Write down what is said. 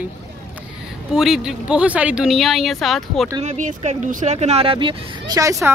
पूरी बहुत सारी दुनिया आई है साथ। होटल में भी इसका एक दूसरा किनारा भी है शायद।